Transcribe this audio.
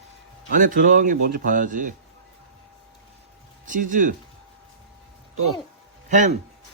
안에 들어간 게 뭔지 봐야지. 치즈, 또 햄.